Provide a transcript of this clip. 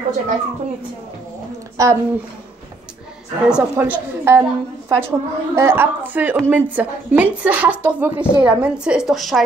Poczekaj, to nic. Das ist auf Polnisch. Falsch rum. Apfel und Minze. Minze hasst doch wirklich jeder. Minze ist doch scheiße.